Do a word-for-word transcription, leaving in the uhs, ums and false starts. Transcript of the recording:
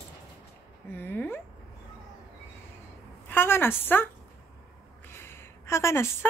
응? 화가 났어? 화가 났어?